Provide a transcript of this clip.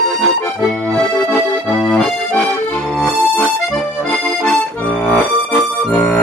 (no speech)